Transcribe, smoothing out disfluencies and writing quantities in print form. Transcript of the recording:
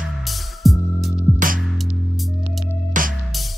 (no speech)